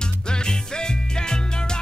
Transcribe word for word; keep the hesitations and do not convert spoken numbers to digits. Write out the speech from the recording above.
The second.